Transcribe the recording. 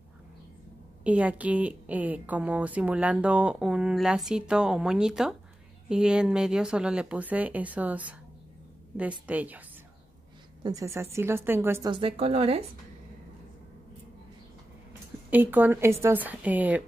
Y aquí como simulando un lacito o moñito. Y en medio solo le puse esos destellos. Entonces así los tengo estos de colores. Y con estos